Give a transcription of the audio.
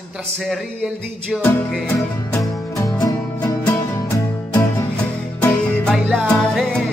Mientras se ríe el DJ y bailaré.